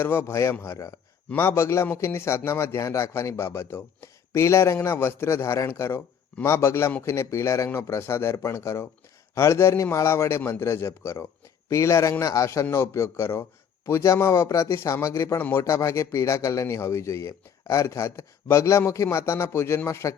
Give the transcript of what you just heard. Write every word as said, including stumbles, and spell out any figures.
સર્વ ભયમ હર. મા બગલામુખીની સાધનામાં ધ્યાન રાખવાની બાબતો: પીળા રંગના વસ્ત્ર ધારણ કરો. મા બગલામુખીને પીળા રંગનો પ્રસાદ અર્પણ કરો. હળદરની માળા વડે મંત્ર જપ કરો. પીળા રંગના આસનનો ઉપયોગ કરો. પૂજામાં વપરાતી સામગ્રી પણ મોટાભાગે પીળા કલરની હોવી જોઈએ. અર્થાત બગલામુખી માતાના પૂજનમાં.